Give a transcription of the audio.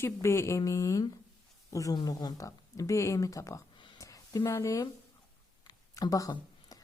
Ki, BM-in uzunluğunu tap. BM-i tapaq. Deməli, baxın.